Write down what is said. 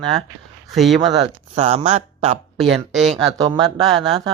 นะ สีมันสามารถปรับเปลี่ยนเองอัตโนมัติได้นะ